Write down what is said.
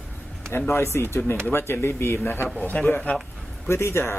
Android 4.1 หรือว่า Jelly Bean นะครับผม ใช่เลยครับ เพื่อที่จะ